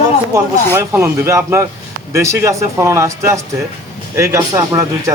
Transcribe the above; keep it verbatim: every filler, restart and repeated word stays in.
খুব অল্প সময় ফলন দিবে। আপনার দেশি গাছে ফলন আসতে আসতে এই গাছে আপনারা দুই চার।